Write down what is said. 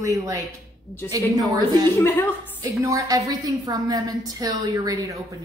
Like, just ignore the emails. Ignore everything from them until you're ready to open.